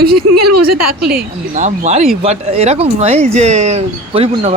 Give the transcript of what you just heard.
Single বসে থাকলেই। না মারি, বাট এরকম নয় যে পরিপূর্ণ।